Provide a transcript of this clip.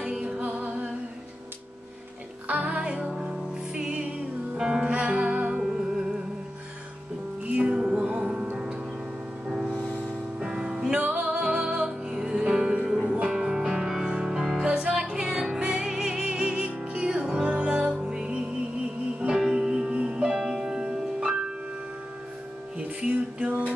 Heart, and I'll feel the power, but you won't. No, you won't. 'Cause I can't make you love me if you don't.